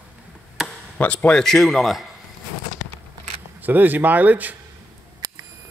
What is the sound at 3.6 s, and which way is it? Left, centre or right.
Speech, right.